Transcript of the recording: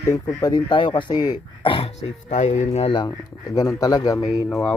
Thankful pa din tayo kasi safe tayo, yun nga lang. Ganun talaga, may nawawa.